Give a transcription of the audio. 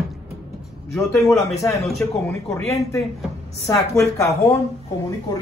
Yo tengo la mesa de noche común y corriente, saco el cajón común y corriente.